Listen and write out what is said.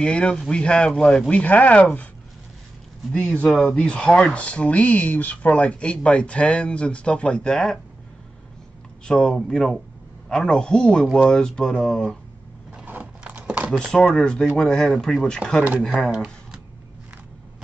Creative. We have these hard sleeves for like 8x10s and stuff like that. So, you know, I don't know who it was, but the sorters, they went ahead and pretty much cut it in half.